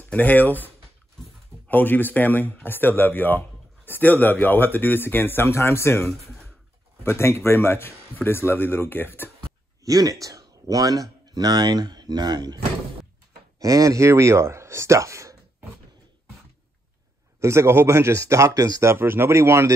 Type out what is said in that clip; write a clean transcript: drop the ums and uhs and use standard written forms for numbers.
And the Hales, whole Jeebus family, I still love y'all. Still love y'all. We'll have to do this again sometime soon. But thank you very much for this lovely little gift. Unit 199. And here we are. Stuff. Looks like a whole bunch of Stockton stuffers. Nobody wanted